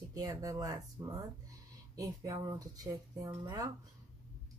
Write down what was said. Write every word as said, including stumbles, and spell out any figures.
Together last month. If y'all want to check them out.